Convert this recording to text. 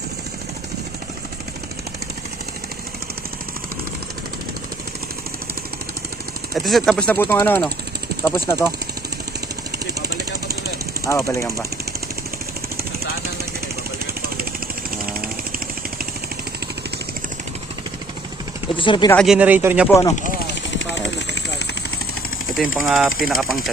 Ito sir, tapos na po itong ano. Tapos na to. Hindi, babalikan pa to, sir. Ah, babalikan pa. Tandaanan lang yun eh, babalikan pa ulit. Ah. Ito sir, pinaka-generator niya po, ano? Oo, Ito. Ito yung pinaka-pang.